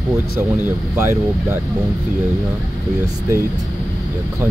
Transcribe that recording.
Ports are one of your vital backbone for your, you know, for your state, your country.